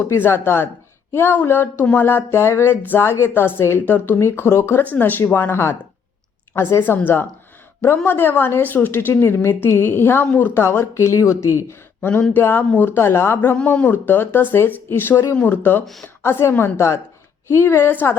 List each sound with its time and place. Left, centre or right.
0.2 s a woman's voice: left
12.3 s a woman's voice: left
13.6 s a woman's voice: centre